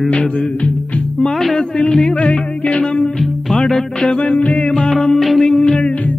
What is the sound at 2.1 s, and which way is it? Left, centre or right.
Music, left.